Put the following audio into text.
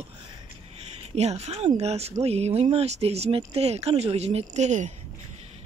いや、ファンがすごい追い回していじめて、彼女をいじめて。